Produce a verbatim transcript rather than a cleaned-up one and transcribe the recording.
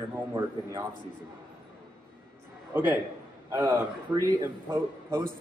Your homework in the off season. Okay, um, pre and po- post.